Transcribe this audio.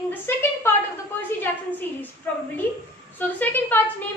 The second part of the Percy Jackson series, probably. So the second part's name